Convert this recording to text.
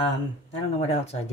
I don't know what else I did.